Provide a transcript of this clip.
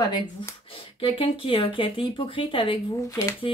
Avec vous. Quelqu'un qui a été hypocrite avec vous, qui a été...